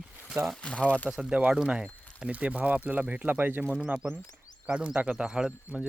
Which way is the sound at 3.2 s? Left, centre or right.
Right.